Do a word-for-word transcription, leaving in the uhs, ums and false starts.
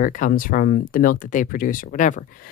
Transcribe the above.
It comes from the milk that they produce or whatever.